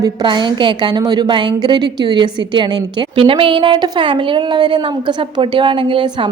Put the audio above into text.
അഭിപ്രായം കേൾക്കാനും ഒരു ഭയങ്കര ഒരു ക്യൂരിയോസിറ്റിയാണ് എനിക്ക്. പിന്നെ മെയിനായിട്ട് ഫാമിലിയിലുള്ളവർ നമുക്ക് സപ്പോർട്ടീവ് ആണെങ്കിൽ.